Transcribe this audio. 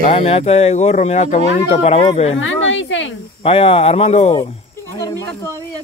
Ay, mira este gorro, mira, está bonito para vos, ve. Armando dicen. Vaya, Armando. Todavía.